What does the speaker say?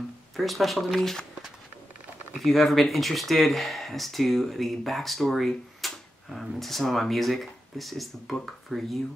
Very special to me. If you've ever been interested as to the backstory into some of my music, this is the book for you.